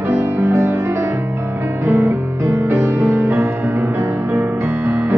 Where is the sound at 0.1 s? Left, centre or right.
Right.